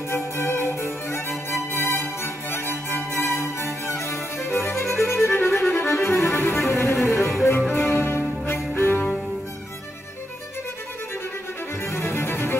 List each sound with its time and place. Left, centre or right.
0.1 s music: left
11.8 s music: left